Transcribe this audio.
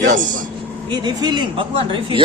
એ refilling, ભગવાન refilling.